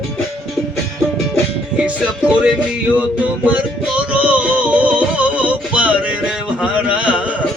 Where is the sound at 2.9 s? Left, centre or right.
Centre.